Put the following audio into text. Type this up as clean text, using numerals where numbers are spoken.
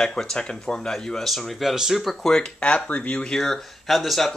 Back with techinform.us, and we've got a super quick app review here. Had this app